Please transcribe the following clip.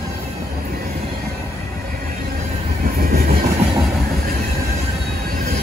(no speech)